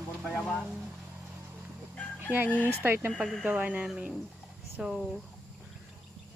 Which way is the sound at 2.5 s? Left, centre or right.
Left.